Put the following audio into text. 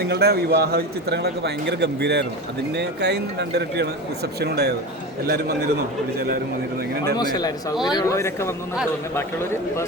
നിങ്ങളുടെ വിവാഹ ചിത്രങ്ങളൊക്കെ ഭയങ്കര ഗംഭീരമായിരുന്നു. അതിനേക്കായും രണ്ടിരട്ടിയാണ് റിസപ്ഷൻ ഉണ്ടായത്. എല്ലാവരും വന്നിരുന്നു, വിളിച്ച എല്ലാവരും വന്നിരുന്നു. എങ്ങനെയുണ്ടായിരുന്നു? ഓൾമോസ്റ്റ് എല്ലാവരും, സൗകര്യമുള്ളവരൊക്കെ വന്നു എന്നാ തോന്നുന്നത്. ബാക്കിയുള്ളവർ.